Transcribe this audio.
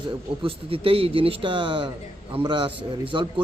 উপস্থিতিতেই এই জিনিসটা আমরা রিজলভ।